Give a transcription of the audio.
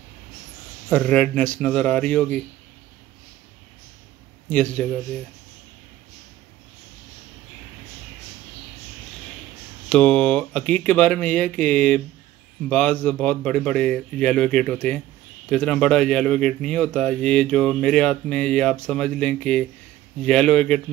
Redness नज़र आ रही होगी इस जगह पे। तो अकीक के बारे में यह है कि बाज़ बहुत बड़े बड़े येलो एगेट होते हैं, तो इतना बड़ा येलो एगेट नहीं होता। ये जो मेरे हाथ में, ये आप समझ लें कि येलो एगेट।